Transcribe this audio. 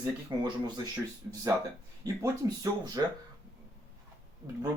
З яких ми можемо за щось взяти. І потім з цього вже.